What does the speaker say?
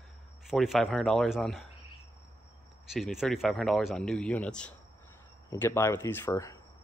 $4,500 on, excuse me, $3,500 on new units, and get by with these for